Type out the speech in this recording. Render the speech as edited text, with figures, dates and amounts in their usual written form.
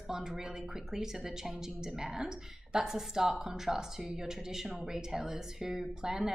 Respond really quickly to the changing demand. That's a stark contrast to your traditional retailers who plan their